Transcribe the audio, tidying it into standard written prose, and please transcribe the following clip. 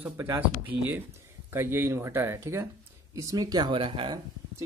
250 VA का ये inverter है, ठीक है। इसमें क्या हो रहा है,